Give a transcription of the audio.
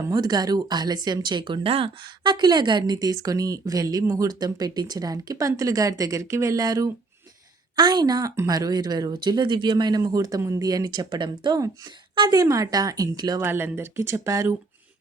ప్రమోద్ గారు ఆలస్యం చేయకుండా అఖిల గారిని తీసుకొని వెళ్ళి ముహూర్తం పెట్టించడానికి పంతులు గారి దగ్గరికి వెళ్ళారు. ఆయన మరో 20 రోజుల్లో దివ్యమైన ముహూర్తం ఉంది అని చెప్పడంతో అదే మాట ఇంట్లో వాళ్ళందరికీ చెప్పారు.